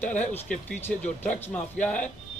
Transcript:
है, उसके पीछे जो ड्रग्स माफिया है।